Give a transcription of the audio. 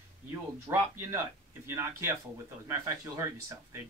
You will drop your nut if you're not careful with those. Matter of fact, you'll hurt yourself. They're